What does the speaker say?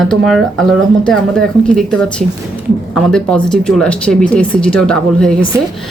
তোমার আল্লাহর রহমতে আমাদের এখন কি দেখতে পাচ্ছি, আমাদের পজিটিভ চলে আসছে, বিটা এইচসিজিটাও ডাবল হয়ে গেছে।